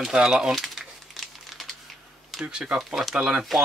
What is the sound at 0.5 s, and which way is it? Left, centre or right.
Crumpling, centre.